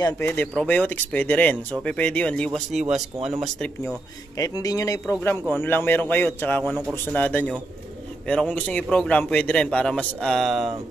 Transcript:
Yan, pwede. Probiotics, pwede rin. So, pwede yun. Liwas-liwas kung ano mas trip nyo. Kahit hindi nyo na i-program kung ano lang meron kayo, tsaka kung anong kursunada nyo. Pero kung gusto nyo i-program, pwede rin para mas